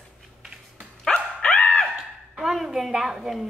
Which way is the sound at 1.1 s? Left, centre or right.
Centre.